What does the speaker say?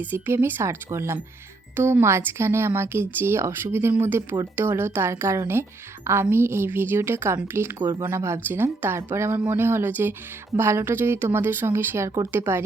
Recipe আমি search করলাম। তো মাঝখানে আমাকে যে অসুবিধের মধ্যে পড়তে হলো তার কারণে আমি এই ভিডিওটা কমপ্লিট করব না ভাবছিলাম। তারপরে আমার মনে হলো যে ভালোটা যদি তোমাদের সঙ্গে শেয়ার করতে পারি।